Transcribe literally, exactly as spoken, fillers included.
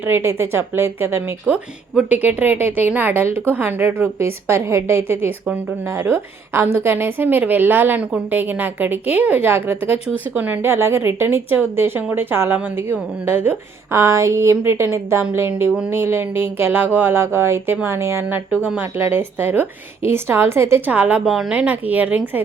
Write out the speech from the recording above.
Rate అయితే చెప్పలేదు కదా మీకు. ఇప్పుడు టికెట్ రేట్ అయితే అడల్ట్కు hundred rupees per head అయితే తీసుకుంటున్నారు. అందుకనేసి మీరు వెళ్ళాలనుకుంటే గిన అక్కడికి జాగ్రత్తగా చూసుకునండి. అలాగే రిటర్న్ ఇచ్చే ఉద్దేశం కూడా చాలామందికి ఉండదు. ఏం రిటర్న్ ఇద్దాంలేండి, ఉన్నీలేండి, ఇంకెలాగో అలాగో అయితే మాని అన్నట్టుగా మాట్లాడేస్తారు. ఈ స్టాల్స్ అయితే చాలా బాగున్నాయి. నాకు ఇయర్ రింగ్స్ అయితే.